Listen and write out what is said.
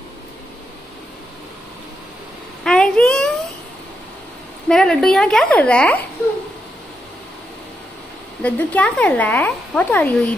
अरे मेरा लड्डू यहाँ क्या कर रहा है? लड्डू क्या कर रहा है? What are you?